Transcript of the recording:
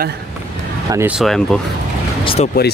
अनि स्वयम्भू यस्तो।